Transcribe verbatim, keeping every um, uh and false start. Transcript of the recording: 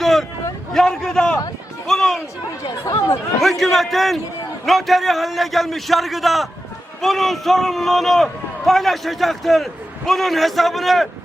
Yargıda bunun hükümetin noteri haline gelmiş yargıda bunun sorumluluğunu paylaşacaktır. Bunun hesabını.